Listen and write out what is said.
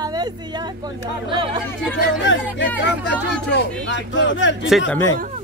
A ver si ya con ¡Qué trampa, Chucho! Sí, también.